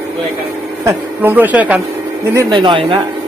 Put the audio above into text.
ด้วยกัน ร่วมด้วยช่วยกัน นิดๆหน่อยๆนะ